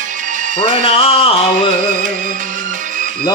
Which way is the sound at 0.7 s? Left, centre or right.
Left.